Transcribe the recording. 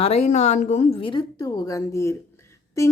மறை நான்கும் விருத்து உகந்தீர்.